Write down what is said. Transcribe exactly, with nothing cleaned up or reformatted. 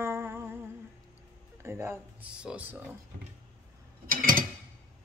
I that so so.